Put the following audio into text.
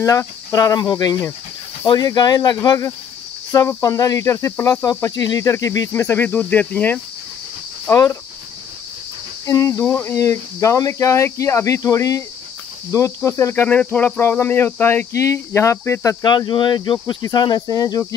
मिलना प्रारंभ हो गई हैं। और ये गायें लगभग सब 15 लीटर से प्लस और 25 लीटर के बीच में सभी दूध देती हैं। और इन ये गांव में क्या है कि अभी थोड़ी दूध को सेल करने में थोड़ा प्रॉब्लम ये होता है कि यहाँ पे तत्काल जो है, जो कुछ किसान ऐसे हैं जो कि।